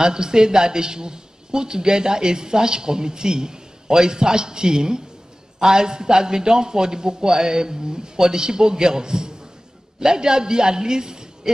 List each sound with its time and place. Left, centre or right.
0.0 s a woman's voice: right